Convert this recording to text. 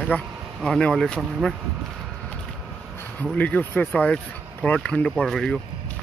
आने वाले समय में। होली के उससे शायद थोड़ा ठंड पड़ रही हो।